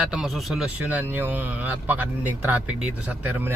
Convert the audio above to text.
Ito masusolusyonan yung napakatinding traffic dito sa terminal.